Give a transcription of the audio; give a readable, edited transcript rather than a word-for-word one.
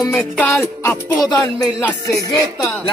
Metal, apódanme la cegueta.